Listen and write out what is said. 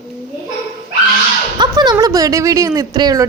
അപ്പോൾ നമ്മൾ birthday video ഇന്ന് ഇത്രയേ ഉള്ളൂ.